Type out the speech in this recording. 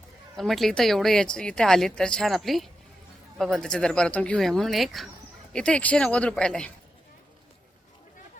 पण म्हटलं इथं एवढं इथे आले तर छान आपली भगवंताच्या दरबारातून घेऊया म्हणून एक इथे 190 रुपयाला आहे.